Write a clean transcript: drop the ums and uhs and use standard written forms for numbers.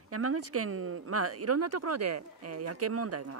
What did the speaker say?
山口県、いろんなところで野犬問題が。